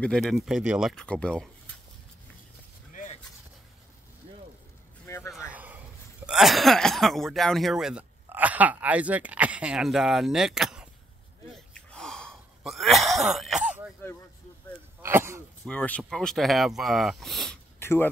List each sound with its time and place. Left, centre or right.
0.0 s speech: centre
2.9 s vehicle: left
5.0 s a sound: centre
5.3 s a sound: centre
6.2 s speech: centre
11.7 s a sound: centre
13.3 s throat clearing: centre
15.0 s speech: centre
15.6 s speech: centre